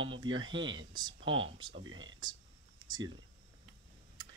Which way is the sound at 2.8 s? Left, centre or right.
Centre.